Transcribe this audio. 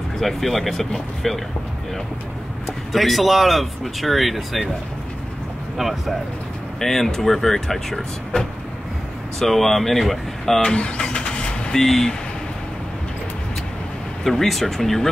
Because I feel like I set them up for failure, you know? It takes a lot of maturity to say that, I must add. And to wear very tight shirts. So anyway, the research, when you really